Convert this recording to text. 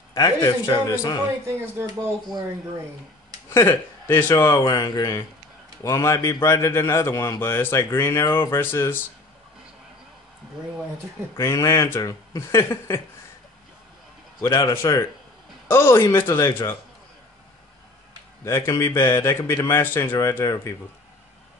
Active Ladies and gentlemen, the funny thing is they're both wearing green. They sure are wearing green. One might be brighter than the other one, but it's like Green Arrow versus Green Lantern. Green Lantern. Without a shirt. Oh, he missed a leg drop. That can be bad. That can be the match changer right there, people.